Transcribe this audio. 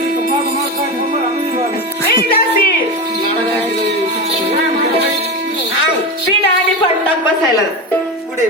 ए दासी, पिढा आणि फटक बसायला. पुढे.